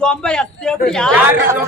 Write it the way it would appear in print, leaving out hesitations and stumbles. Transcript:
ரொம்ப எப்படியா?